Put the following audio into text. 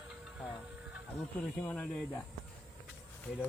হ্যাঁ। আর উত্তরের সীমানা হলো এইটা। এইটা।